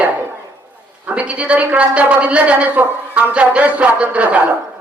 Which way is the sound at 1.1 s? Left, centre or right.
Right.